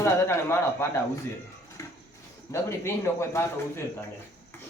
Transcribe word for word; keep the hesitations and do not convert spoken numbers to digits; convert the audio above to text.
અટાણે માણસ પાડા ઉઝેરે, નબળી ભીંસનો કોઈ પાડો ઉઝેરતા નહીં.